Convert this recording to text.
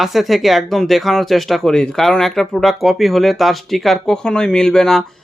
কাছে থেকে একদম দেখানোর চেষ্টা করি, কারণ একটা প্রোডাক্ট কপি হলে তার স্টিকার কখনোই মিলবে না।